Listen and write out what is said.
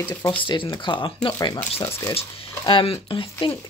Defrosted in the car. Not very much, that's good. I think